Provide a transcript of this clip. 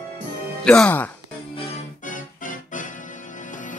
Ah!